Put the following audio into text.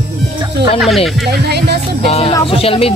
Kuan man eh. Lain-lain na sud. Social media.